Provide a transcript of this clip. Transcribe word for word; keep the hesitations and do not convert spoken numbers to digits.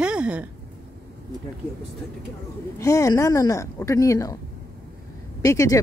হ্যাঁ হ্যাঁ এটা কি অবস্থা? এটা কি আরো হবে? হ্যাঁ, না না না, ওটা নিয়ে নাও, পেকে যাবে।